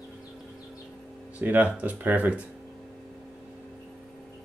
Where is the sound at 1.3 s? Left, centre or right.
Right.